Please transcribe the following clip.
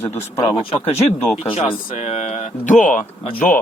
Справи. Покажіть докази. Під час До.